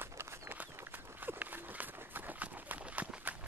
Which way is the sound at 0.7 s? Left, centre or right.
Right.